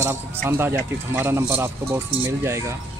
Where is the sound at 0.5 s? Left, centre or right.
Centre.